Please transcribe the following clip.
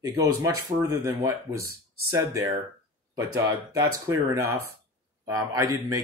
It goes much further than what was said there, but that's clear enough. I didn't make